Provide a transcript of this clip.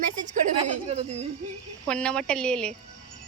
Message করে দিবি। Phone নাম্বারটা নিয়ে লে।